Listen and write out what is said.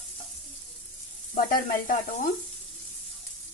Butter melt ஆட்டும்.